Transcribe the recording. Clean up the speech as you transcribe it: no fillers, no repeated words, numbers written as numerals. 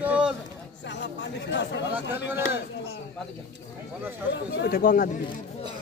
ওইটা গঙ্গা দিবি।